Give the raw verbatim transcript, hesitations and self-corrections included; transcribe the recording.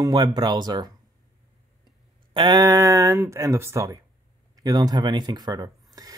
Web browser. And end of story. You don't have anything further.